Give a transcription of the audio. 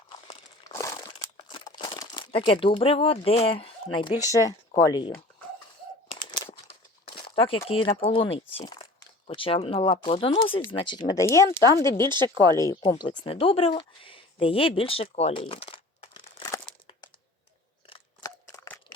Таке добриво, де найбільше калію. Так, як і на полуниці. Почала плодоносить, значить, ми даємо там, де більше калію. Комплексне добриво, де є більше калію.